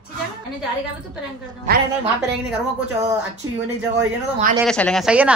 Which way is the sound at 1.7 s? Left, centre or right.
Right.